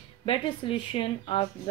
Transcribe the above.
Better solution of